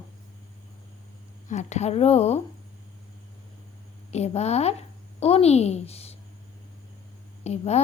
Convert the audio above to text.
18, এবার 19, এবার।